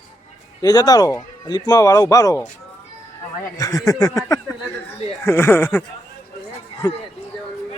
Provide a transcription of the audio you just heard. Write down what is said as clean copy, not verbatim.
એ જતા રહો, લિફ્ટમાં વાળો ઊભા રહો.